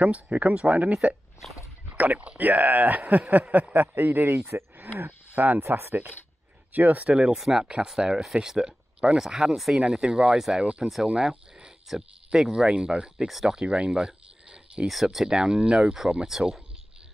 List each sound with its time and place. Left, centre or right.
0.0 s a man's voice: right
4.5 s speech: right
5.3 s speech: right
5.7 s a man's voice: right
6.7 s speech: right
7.3 s speech: centre
14.9 s speech: centre